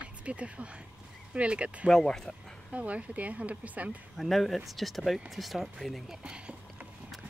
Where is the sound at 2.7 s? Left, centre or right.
Right.